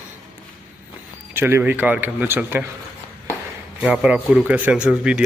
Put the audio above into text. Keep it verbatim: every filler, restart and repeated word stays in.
चलिए भाई कार के अंदर चलते हैं। यहाँ पर आपको रुके सेंसर्स भी दिया।